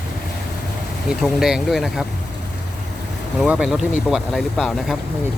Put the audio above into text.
มีธงแดงด้วยนะครับ ไม่รู้ว่าเป็นรถที่มีประวัติอะไรหรือเปล่านะครับไม่มี